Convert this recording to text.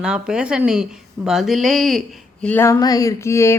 நான் பேச நீ பதிலே இல்லாமல் இருக்கியே.